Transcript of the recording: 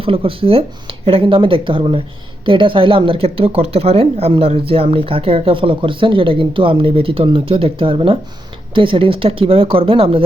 Follow করছে যে এটা কিন্তু আমি দেখতে পারবো না। তো এটা চাইলে আপনার ক্ষেত্রেও করতে পারেন, আপনার যে আপনি কাকে কাকে ফলো করছেন সেটা কিন্তু আপনি ব্যতীত অন্য কেউ দেখতে পারবে না। তো এই সেটিংসটা কীভাবে করবেন আপনাদের।